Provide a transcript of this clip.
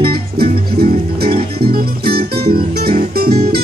(no speech)